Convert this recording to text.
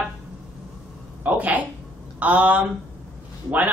Okay. Why not?